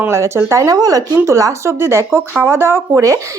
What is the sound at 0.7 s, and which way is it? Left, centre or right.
Speech, right.